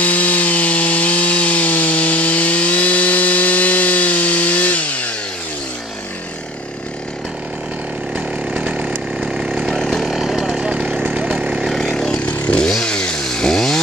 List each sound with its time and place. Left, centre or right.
0.0 s wood: left
8.5 s chainsaw: right
9.8 s chainsaw: centre
10.0 s a sound: centre
11.1 s a sound: right
11.8 s vehicle: centre
12.3 s chainsaw: left
12.6 s chainsaw: centre